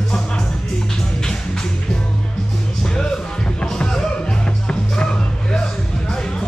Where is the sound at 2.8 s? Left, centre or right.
Centre.